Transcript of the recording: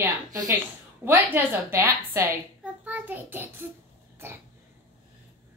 Yeah, okay. What does a bat say?